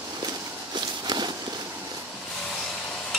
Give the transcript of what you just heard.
(no speech)